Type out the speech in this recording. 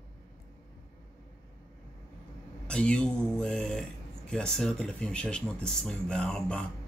היו כ-10,624.